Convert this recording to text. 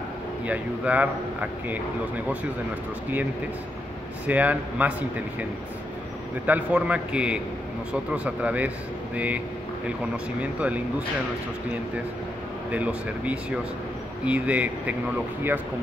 Y ayudar a que los negocios de nuestros clientes sean más inteligentes. De tal forma que nosotros, a través de el conocimiento de la industria de nuestros clientes, de los servicios y de tecnologías como